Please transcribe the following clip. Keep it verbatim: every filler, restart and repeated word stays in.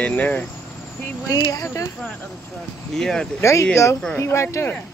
In there. He went to the He out there? front of the truck. He out there. He in the There you go. He front. right there.